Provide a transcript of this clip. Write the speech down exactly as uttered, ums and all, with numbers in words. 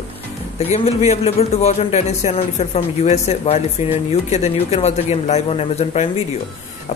The game will be available to watch on Tennis Channel if you're from U S A, while if you're in U K then you can watch the game live on Amazon Prime Video.